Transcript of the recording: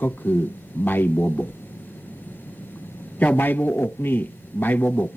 ก็คือใบบัวบก เจ้าใบบัวอกนี่ใบบัวบก